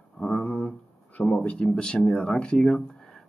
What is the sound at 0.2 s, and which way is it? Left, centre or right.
Speech, left.